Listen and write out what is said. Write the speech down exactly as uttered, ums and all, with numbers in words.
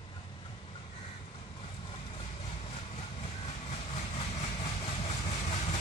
(no speech)